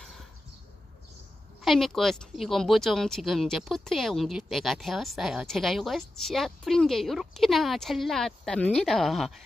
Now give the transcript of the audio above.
할미꽃 이거 모종 지금 이제 포트에 옮길 때가 되었어요. 제가 이거 씨앗 뿌린 게 요렇게나 잘 나왔답니다.